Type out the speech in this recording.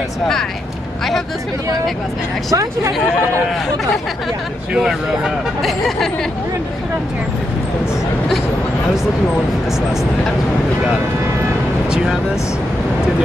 Hi. I have this from the Blind Pig last night, actually. Yeah. The two I wrote up. I was looking all over for this last night. I was wondering who got it. Do you have this? Do you have the